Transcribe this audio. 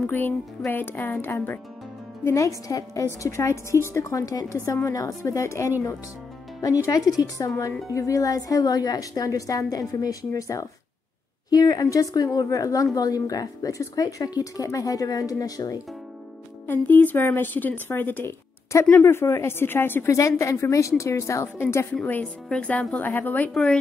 Green, red and amber. The next tip is to try to teach the content to someone else without any notes. When you try to teach someone, you realise how well you actually understand the information yourself. Here I'm just going over a lung volume graph, which was quite tricky to get my head around initially. And these were my students for the day. Tip number 4 is to try to present the information to yourself in different ways. For example, I have a whiteboard.